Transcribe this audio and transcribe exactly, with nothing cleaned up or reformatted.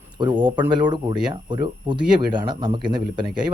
ഒരു ഓപ്പൺ വെല്ലോട് കൂടിയ ഒരു പുതിയ വീടാണ് നമുക്കിന്ന് വിൽപ്പനയ്ക്കായി.